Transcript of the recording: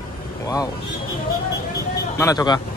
Wow. Mana choka.